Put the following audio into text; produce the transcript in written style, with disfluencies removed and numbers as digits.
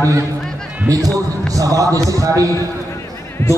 मिथुन शाबाद जैसे खिलाड़ी।